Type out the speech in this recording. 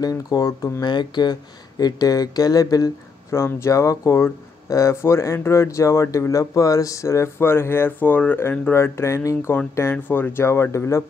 Code to make it callable from Java code. For Android Java developers, refer here for Android training content for Java developers.